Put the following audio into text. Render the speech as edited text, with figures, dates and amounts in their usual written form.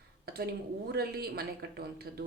ಅಥವಾ ನಿಮ್ಮ ಊರಲ್ಲಿ ಮನೆ ಕಟ್ಟುವಂಥದ್ದು.